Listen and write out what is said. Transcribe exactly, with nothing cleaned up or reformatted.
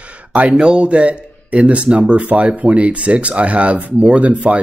I know that in this number five point eight six, I have more than five.